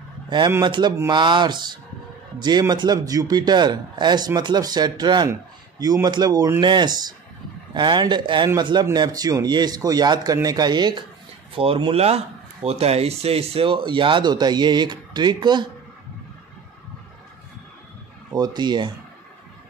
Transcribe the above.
M मतलब Mars, जे मतलब Jupiter, S मतलब सैटर्न, you मतलब उर्नेस एंड एन मतलब नेपच्यून। ये इसको याद करने का एक फॉर्मूला होता है, इससे याद होता है, ये एक ट्रिक होती है।